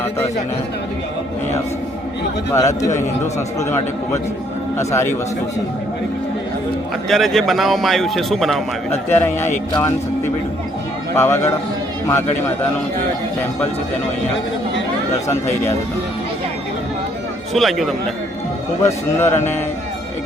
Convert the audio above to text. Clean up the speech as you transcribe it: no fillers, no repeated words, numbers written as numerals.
આવતા હશે અને અહીંયા ભારતીય હિન્દુ સંસ્કૃતિ માટે ખૂબ જ આ સારી વસ્તુ છે. અત્યારે જે બનાવવામાં આવ્યું છે, શું બનાવવામાં આવ્યું છે? અત્યારે અહીંયા 51 શક્તિપીઠ પાવાગઢ મહાકાળી માતાનું જે ટેમ્પલ છે, તેનું અહીંયા દર્શન થઈ રહ્યા છે. શું લાગ્યું તમને? ખૂબ જ સુંદર અને.